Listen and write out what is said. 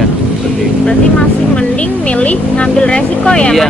Berarti masih mending milih ngambil resiko ya, Mas?